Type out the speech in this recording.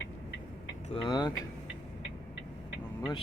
Так. Бачите.